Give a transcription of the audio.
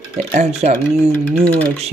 It ends up New York.